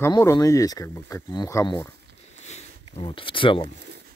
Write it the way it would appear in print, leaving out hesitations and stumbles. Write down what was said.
Мухомор, он и есть как бы как мухомор. Вот, в целом.